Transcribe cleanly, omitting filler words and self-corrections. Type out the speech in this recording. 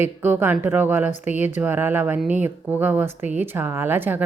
ఎక్కువగా అంటురోగాలు వస్తాయి, జ్వరాలు అవన్నీ ఎక్కువగా వస్తాయి. చాలా జాగ్రత్త.